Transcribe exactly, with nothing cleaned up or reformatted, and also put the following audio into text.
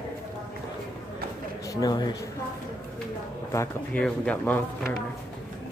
You know, here's we're back up here. We got mom's apartment.